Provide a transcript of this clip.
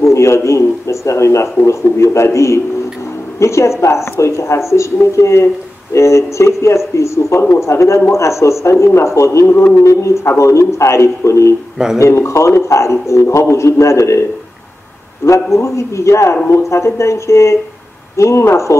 بنیادین مثل همین مفهوم خوبی و بدی، یکی از بحث هایی که هستش اینه که طیفی از فیلسوفان معتقدن ما اساساً این مفاهیم رو نمی‌توانیم تعریف کنیم، امکان تعریف اینها وجود نداره، و گروهی دیگر معتقدن که این مفاهیم.